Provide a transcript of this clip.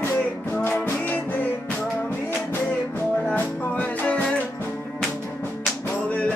They call me, they call me, they pour like poison. All the